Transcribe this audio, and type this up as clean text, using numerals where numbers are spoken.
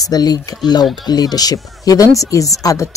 The league log leadership. Heathens is at the